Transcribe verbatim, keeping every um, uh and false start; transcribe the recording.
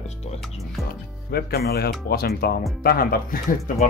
Toiseen suuntaan. Webcam oli helppo asentaa, mutta tähän tarvitsee sitten.